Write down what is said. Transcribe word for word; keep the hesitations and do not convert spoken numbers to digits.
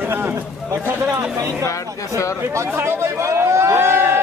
बैठ के सर।